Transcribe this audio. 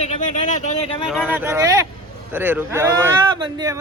30 રૂપિયા ભાઈ.